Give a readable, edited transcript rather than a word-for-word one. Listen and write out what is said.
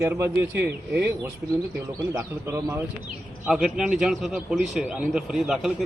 ત્યારબાદ જે છે એ હોસ્પિટલની અંદર તે લોકોને દાખલ કરવામાં આવે છે. આ ઘટનાની જાણ થતાં પોલીસે આની અંદર ફરિયાદ દાખલ કરી.